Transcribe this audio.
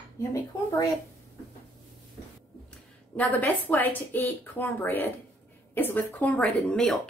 Yummy cornbread. Now the best way to eat cornbread is with cornbread and milk.